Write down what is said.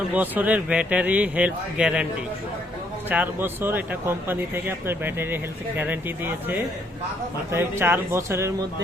বছরের battery health guarantee, 4 বছর এটা কোম্পানি থেকে আপনার battery health guarantee দিয়েছে। অতএব 4 বছরের মধ্যে।